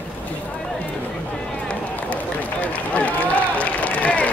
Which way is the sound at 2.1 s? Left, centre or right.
Left.